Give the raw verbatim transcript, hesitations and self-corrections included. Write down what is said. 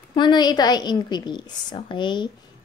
Muna ito ay inquiries, okay?